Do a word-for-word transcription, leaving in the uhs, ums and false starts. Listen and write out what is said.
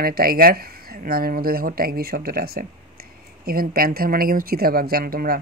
মানে টাইগার, নামের মধ্যে দেখো টাইগ্রিস শব্দটা আছে। ইভেন প্যান্থার মানে কিন্তু চিতাবাঘ, জানো তোমরা।